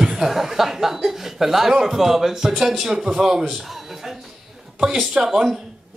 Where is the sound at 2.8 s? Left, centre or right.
Centre.